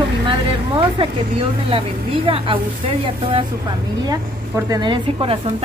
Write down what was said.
Mi madre hermosa, que Dios me la bendiga a usted y a toda su familia por tener ese corazón.